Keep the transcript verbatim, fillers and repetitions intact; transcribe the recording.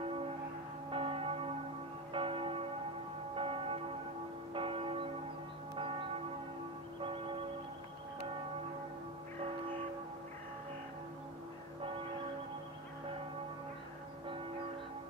(no speech)